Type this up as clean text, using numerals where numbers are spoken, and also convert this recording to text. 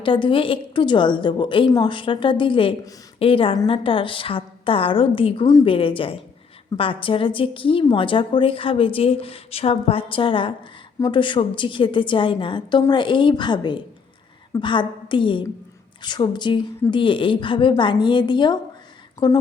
এটা ধুয়ে একটু জল দেবো। এই মশলাটা দিলে এই রান্নাটার স্বাদটা আরও দ্বিগুণ বেড়ে যায়। বাচ্চারা যে কী মজা করে খাবে, যে সব বাচ্চারা মোটো সবজি খেতে চায় না, তোমরা এইভাবে ভাত দিয়ে সবজি দিয়ে এইভাবে বানিয়ে দিও, কোনো।